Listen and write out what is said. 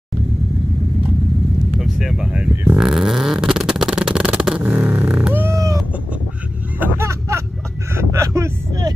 Come stand behind me. That was sick.